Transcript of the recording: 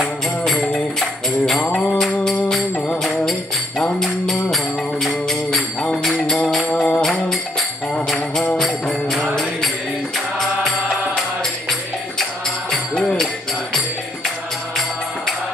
Hare, Hare Rama, Hare Rama, Rama Rama, Hare Hare. Krishna.